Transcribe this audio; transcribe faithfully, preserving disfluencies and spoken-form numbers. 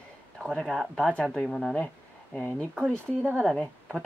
ところがばあちゃんというものはね、えー、にっこりしていながらね、ポタ